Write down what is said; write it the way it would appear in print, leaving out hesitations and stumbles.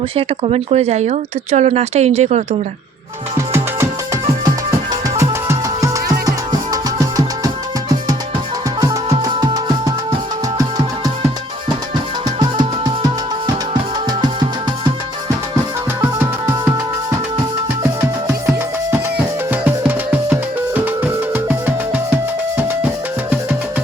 অবশ্যই একটা কমেন্ট করে যাইও। তো চলো নাচটা এনজয় করো তোমরা।